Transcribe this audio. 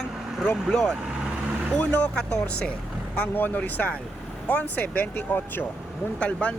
Romblon. 1-14, Angono Rizal. 11-28, Montalban.